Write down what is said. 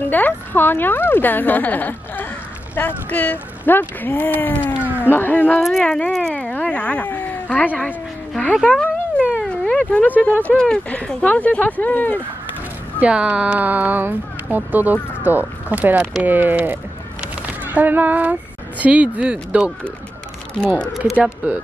です。はにゃーみたいな顔してる。ラック。ラック。まふまふやね。あらあら。あらあら。あ、かわいいね。楽しい楽しい。楽しい楽しい。じゃーん。ホットドッグとカフェラテ食べます。チーズドッグ。もうケチャップ。